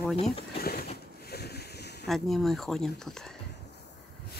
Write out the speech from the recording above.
Нет. Одни мы ходим тут.